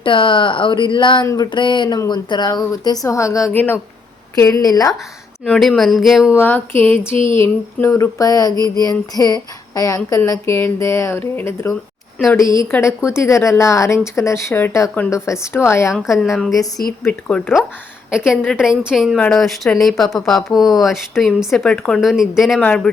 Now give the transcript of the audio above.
ಅವರಿಲ್ಲ ಅಂದ್ಬಿಟ್ರೆ ನಮ್ಗೊಂಥರ ಆಗೋಗುತ್ತೆ. ಸೊ ಹಾಗಾಗಿ ನಾವು ಕೇಳಲಿಲ್ಲ. ನೋಡಿ, ಮಲ್ಲಿಗೆ ಹೂವು ಕೆಜಿ 800 ರೂಪಾಯಿ ಆಗಿದೆಯಂತೆ. ಆ ಅಂಕಲ್ನ ಕೇಳಿದೆ, ಅವ್ರು ಹೇಳಿದ್ರು. ನೋಡಿ, ಈ ಕಡೆ ಕೂತಿದಾರಲ್ಲ orange colour shirt ಹಾಕ್ಕೊಂಡು, ಫಸ್ಟು ಆ ಅಂಕಲ್ ನಮಗೆ ಸೀಟ್ ಬಿಟ್ಕೊಟ್ರು. ಯಾಕೆಂದರೆ ಟ್ರೈನ್ ಚೇಂಜ್ ಮಾಡೋ ಅಷ್ಟರಲ್ಲಿ ಪಾಪ ಪಾಪು ಅಷ್ಟು ಹಿಂಸೆ ಪಟ್ಕೊಂಡು ನಿದ್ದೆನೇ ಮಾಡಿಬಿಟ್ಟು.